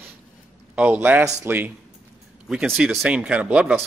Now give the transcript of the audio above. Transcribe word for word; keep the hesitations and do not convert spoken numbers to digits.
Oh, lastly, we can see the same kind of blood vessel.